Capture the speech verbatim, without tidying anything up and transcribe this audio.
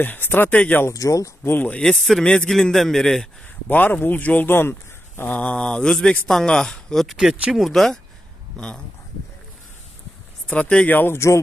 Стратегиялык жол бул С С С Р мезгилинден бери бар. Бул жолдон Өзбекстанга өтүп кетчү мурда. Стратегиялык жол.